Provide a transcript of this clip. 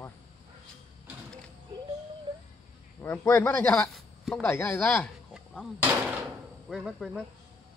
Em quên mất anh em ạ, không đẩy cái này ra, khổ lắm. Quên mất, quên mất.